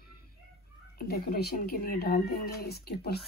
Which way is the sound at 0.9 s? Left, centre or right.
Left.